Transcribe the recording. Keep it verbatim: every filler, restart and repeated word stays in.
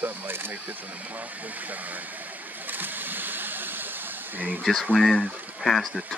Something like make this an impossible shot. And he just went in past the